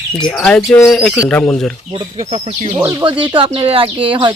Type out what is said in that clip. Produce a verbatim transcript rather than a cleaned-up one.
যে আজ যে একুশ রামগঞ্জের ভোটারদের কাছে আপনার কি বলবো, যেহেতু আপনার আগে হয়তো।